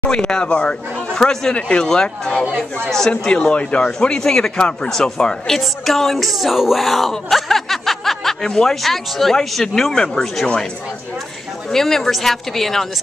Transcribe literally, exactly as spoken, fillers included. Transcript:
We have our president-elect, Cynthia Lloyd Darst. What do you think of the conference so far? It's going so well. And why should, Actually, why should new members join? New members have to be in on this.